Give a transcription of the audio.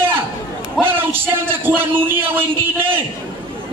Wala usianze kuwanunia wengine.